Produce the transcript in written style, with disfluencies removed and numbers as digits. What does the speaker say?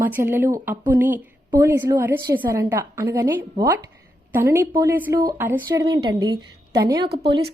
మా చెల్లెలు అప్పుని పోలీసులు అరెస్ట్ చేశారంట అనగానే, వాట్, తనని పోలీసులు అరెస్ట్ చేయడం ఏంటండి? తనే ఒక పోలీస్.